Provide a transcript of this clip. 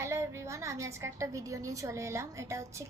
Hello everyone, আমি আজকে একটা ভিডিও নিয়ে চলে এলাম। এটা হচ্ছে